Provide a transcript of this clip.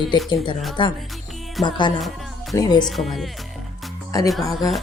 Heat ఎక్కిన తర్వాత మఖానాని వేసుకోవాలి. అది బాగా.